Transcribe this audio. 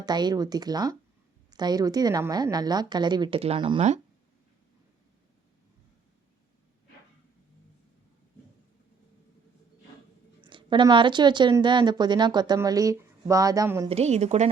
தயிர் ஊற்றிக்கலாம். தயிர் ஊற்றி இதை நம்ம நல்லா கிளறி விட்டுக்கலாம். நம்ம இப்போ நம்ம அரைச்சி வச்சுருந்த அந்த புதினா, கொத்தமல்லி, பாதாம், முந்திரி இது கூட.